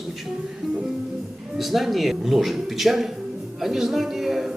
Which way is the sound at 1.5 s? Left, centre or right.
Centre.